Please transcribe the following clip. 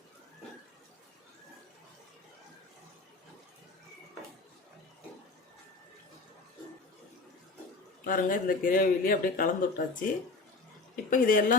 பாருங்கள், இந்த கிரேவிலேயே அப்படியே கலந்து விட்டாச்சு. இப்போ இதையெல்லாம்